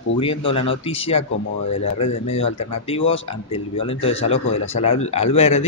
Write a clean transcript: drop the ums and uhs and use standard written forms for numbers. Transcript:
Cubriendo la noticia como de la red de medios alternativos ante el violento desalojo de la sala Alberdi.